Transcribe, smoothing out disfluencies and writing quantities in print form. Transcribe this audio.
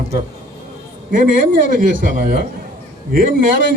అంటాడు. నేను ఏం నేరం చేశానయ్యా? ఏం నేరం?